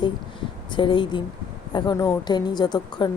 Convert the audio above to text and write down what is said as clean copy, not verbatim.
ছেড়েই দিন, এখনও ওঠেনি। যতক্ষণ।